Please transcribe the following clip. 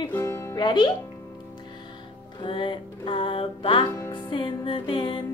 Ready? Put a box in the bin.